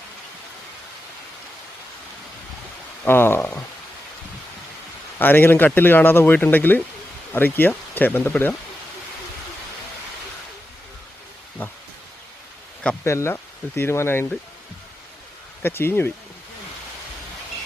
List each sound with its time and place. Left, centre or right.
3.0 s speech: left
5.2 s speech: left
11.6 s a sound: left
13.1 s speech: left
15.6 s speech: left